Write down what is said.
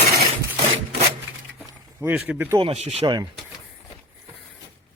Лишки бетона счищаем.